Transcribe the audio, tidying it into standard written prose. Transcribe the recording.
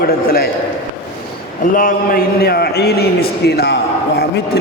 இடத்துல அல்லாஹும்ம இன்னி அஈனி மிஸ்கீனா வ அமித்.